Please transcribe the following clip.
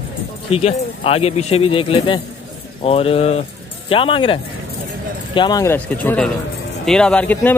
ठीक है, आगे पीछे भी देख लेते हैं। और क्या मांग रहा है, क्या मांग रहा है इसके छोटे के? 13,000। कितने में?